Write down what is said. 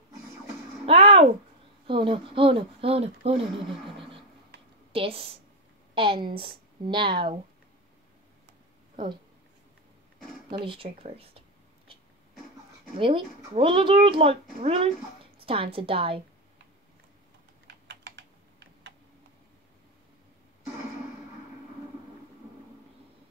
Ow! Oh no, oh no, oh no, oh no, no, no, no, no, no. This ends now. Oh. Let me just drink first. Really? Really, dude? Like, really? It's time to die.